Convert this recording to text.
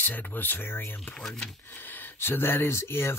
Said was very important. So that is it.